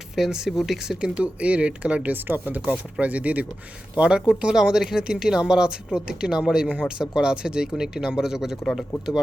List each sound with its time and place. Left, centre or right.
0.2 s speech: centre
1.1 s speech: right
2.1 s speech: right
3.9 s speech: right